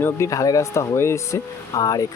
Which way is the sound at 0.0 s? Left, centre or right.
Left.